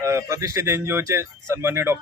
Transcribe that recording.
प्रतिष्ठित NGOचे सन्मान्य डॉक्टर.